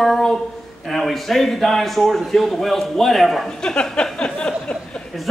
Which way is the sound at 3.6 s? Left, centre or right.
Centre.